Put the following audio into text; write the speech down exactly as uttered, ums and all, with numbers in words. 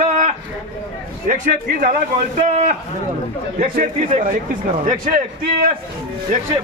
एकशे तीस झाला गोल्ट. एकशे तीस, एकतीस करा. एकशे एकतीस, एकशे.